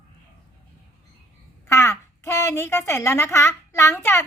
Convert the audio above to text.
ค่ะ แค่นี้ก็เสร็จแล้วนะคะ หลังจาก